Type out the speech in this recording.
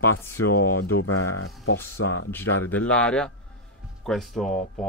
Spazio dove possa girare dell'aria. Questo può